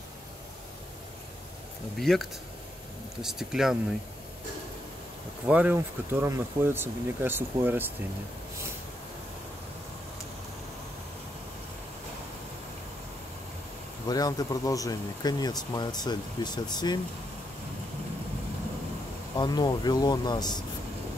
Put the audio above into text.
Объект — это стеклянный аквариум, в котором находится некое сухое растение. Варианты продолжения. Конец, моя цель 57. Оно вело нас.